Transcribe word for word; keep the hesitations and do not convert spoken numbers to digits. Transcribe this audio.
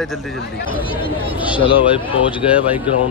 जल्दी जल्दी। चलो भाई पहुंच गए भाई ग्राउंड।